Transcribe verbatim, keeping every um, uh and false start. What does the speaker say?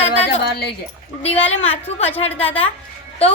દરવાજા બહાર લઈ ગયા. દિવાલે માથું પછાડતા હતા. તો.